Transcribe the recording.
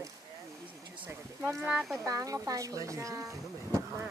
媽媽，佢打我塊面啊！